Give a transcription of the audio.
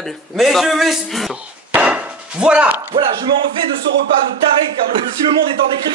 Mais je vais... Voilà, je m'en vais de ce repas de taré, car si le monde est en décret.